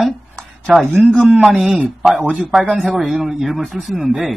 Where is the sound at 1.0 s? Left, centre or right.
Right.